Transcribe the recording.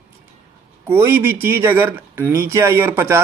कोई भी चीज अगर नीचे आई और 50।